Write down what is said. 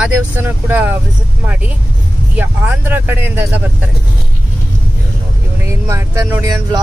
ಆ ದೇವಸ್ಥಾನ ಕೂಡ ವಿಸಿಟ್ ಮಾಡಿ. ಆಂಧ್ರ ಕಡೆಯಿಂದ ಎಲ್ಲ ಬರ್ತಾರೆ. ನೋಡಿ ಇವನು ಏನ್ ಮಾಡ್ತಾನೆ ನೋಡಿ, ನನ್ನ.